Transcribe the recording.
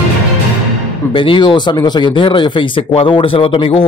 Bienvenidos, amigos oyentes de Radio Face Ecuador. Saludo a tu amigo.